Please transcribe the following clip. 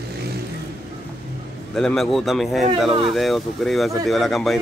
Denle me gusta, mi gente, a los videos, suscríbanse, activen la campanita.